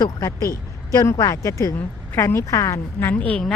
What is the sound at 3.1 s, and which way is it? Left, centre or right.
Speech, left.